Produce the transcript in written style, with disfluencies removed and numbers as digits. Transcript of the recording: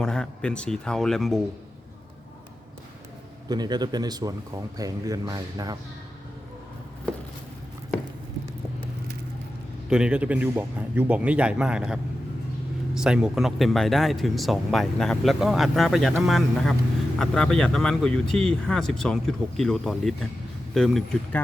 นะฮะเป็นสีเทาแลมโบ ตัวนี้ก็จะเป็นในส่วนของแผงเรือนไม้นะครับ ตัวนี้ก็จะเป็นยูบอกฮะยูบอกนี่ใหญ่มากนะครับ ใส่หมวกกันน็อกเต็มใบได้ถึง 2 ใบนะครับ แล้วก็อัตราประหยัดน้ำมันนะครับ อัตราประหยัดน้ำมันก็อยู่ที่ 52.6 กิโลต่อลิตรนะเติม 1.9